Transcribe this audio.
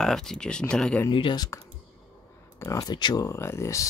I have to just, until I get a new desk, I'm gonna have to chill like this.